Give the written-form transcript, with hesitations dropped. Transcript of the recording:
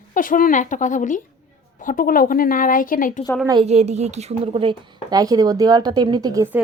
ও শোনো না, একটা কথা বলি, ফটোগুলো ওখানে না রাখে না একটু চলো না এই যে এদিকে কি সুন্দর করে রাখে দেবো। দেওয়ালটা তো এমনিতে গেছে।